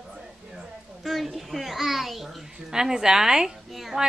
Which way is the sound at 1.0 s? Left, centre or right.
Centre.